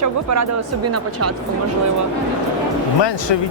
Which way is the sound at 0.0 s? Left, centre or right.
Right.